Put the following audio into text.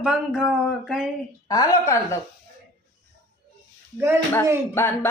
પંખો કઈ. હાલો કર દઉં. ગરમી. બાન.